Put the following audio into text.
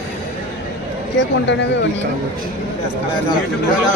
কে কোনটা নেবে ও নিয়ে।